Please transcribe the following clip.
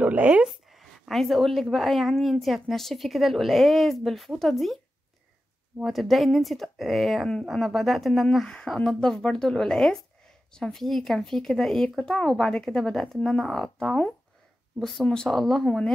القلقاس. عايزه اقولك بقى يعني انتي هتنشفي كده القلقاس بالفوطه دي، وهتبداي ان انتي أنا بدات ان أنا انضف برضو القلقاس عشان كان فيه كده إيه قطع، وبعد كده بدات ان أنا اقطعه. بصوا ما شاء الله هو.